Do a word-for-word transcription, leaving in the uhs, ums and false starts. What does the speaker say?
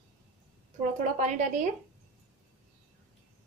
थोड़ा थोड़ा पानी डालिए।